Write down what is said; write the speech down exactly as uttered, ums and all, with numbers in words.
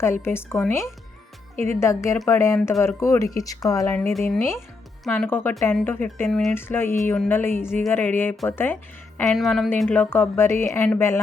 కలిపేసుకొని ఇది దగ్గర పడేంత వరకు ఉడికించుకోవాలండి దీన్ని. మనకు ఒక ten to fifteen మినిట్స్లో ఈ ఉండలు ఈజీగా రెడీ అయిపోతాయి. అండ్ మనం దీంట్లో కొబ్బరి అండ్ బెల్లం.